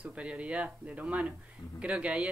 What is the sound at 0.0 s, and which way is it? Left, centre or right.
Speech, centre.